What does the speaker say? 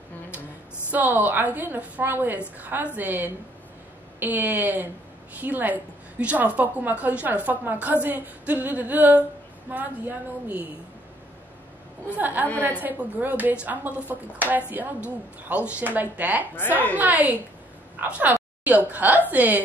So I get in the front with his cousin, and he like, you trying to fuck with my cousin? You trying to fuck my cousin? Da da da da. Mind y'all know me. When was I ever that type of girl, bitch? I'm motherfucking classy. I don't do whole shit like that. Right. So I'm like, I'm trying to fuck your cousin.